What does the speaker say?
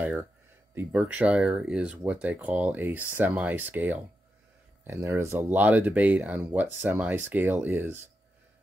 The Berkshire is what they call a semi-scale. And there is a lot of debate on what semi-scale is.